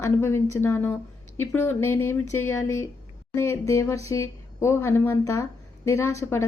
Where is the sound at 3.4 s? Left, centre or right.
Centre.